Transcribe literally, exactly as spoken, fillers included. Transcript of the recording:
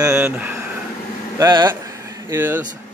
And that is